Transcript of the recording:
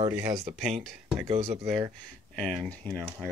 Already has the paint that goes up there, and you know, I